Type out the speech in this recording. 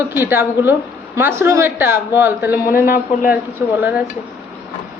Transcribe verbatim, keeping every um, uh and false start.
কি টাবগুলো? মাশরুমের টাব বল, তাহলে মনে না পড়লে আর কিছু বলার আছে?